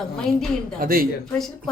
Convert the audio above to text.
Mind ചെയ്യണ്ട. അതെ. Pressure.